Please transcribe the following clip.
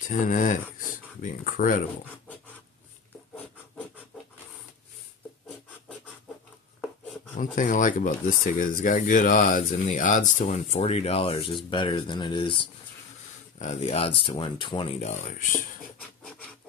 10x would be incredible. One thing I like about this ticket is it's got good odds, and the odds to win $40 is better than it is the odds to win $20.